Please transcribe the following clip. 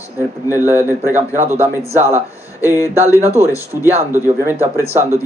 nel precampionato da mezzala, e da allenatore, studiandoti, ovviamente apprezzandoti,